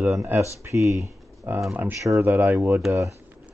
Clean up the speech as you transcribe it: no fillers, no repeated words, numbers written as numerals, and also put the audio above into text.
An SP, I'm sure that I would.